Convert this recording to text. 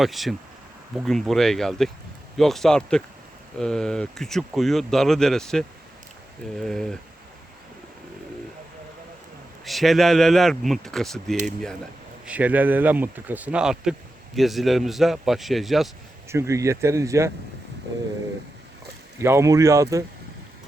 İçin bugün buraya geldik. Yoksa artık Küçükkuyu, Darıderesi, şelaleler mıntıkası diyeyim yani. Şelaleler mıntıkasına artık gezilerimize başlayacağız. Çünkü yeterince yağmur yağdı.